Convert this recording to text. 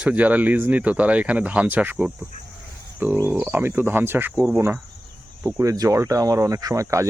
যারা লিজ নিত তারা এখানে ধান চাষ করতো। তো আমি তো ধান চাষ করব না, পুকুরের জলটা আমার অনেক সময় কাজে।